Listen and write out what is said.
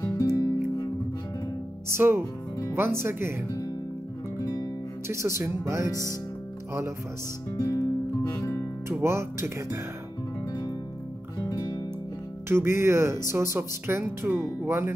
So, once again, Jesus invites all of us to work together, to be a source of strength to one.